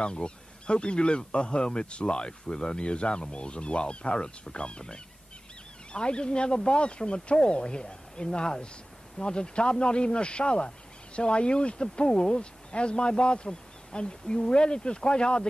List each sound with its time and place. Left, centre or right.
0.0 s speech: left
12.1 s speech: centre
12.4 s speech: left